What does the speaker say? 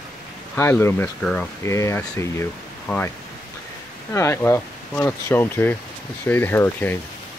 Hi, little Miss Girl. Yeah, I see you. Hi. All right, well, I want to show them to you. Let's show you the hurricane.